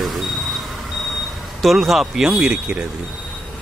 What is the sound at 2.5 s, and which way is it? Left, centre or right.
Speech, right.